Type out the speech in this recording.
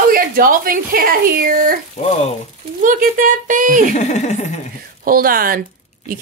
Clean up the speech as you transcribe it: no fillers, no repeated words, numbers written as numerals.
Oh, we got Dolphin Cat here. Whoa. Look at that face. Hold on.